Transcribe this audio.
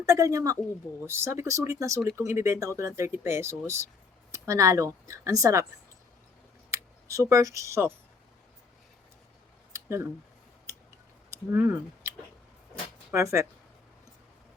Tagal niya maubos. Sabi ko, sulit na sulit kung ibibenta ko to ng 30 pesos. Panalo. Ang sarap. Super soft. Yan oh. Perfect.